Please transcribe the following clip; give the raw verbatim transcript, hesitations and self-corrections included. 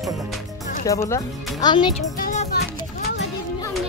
क्या बोला? आपने छोटा सा पार्क देखा होगा जिसमें हमने।